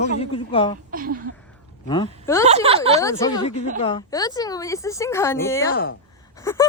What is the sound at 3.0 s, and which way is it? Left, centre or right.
A woman's voice, centre.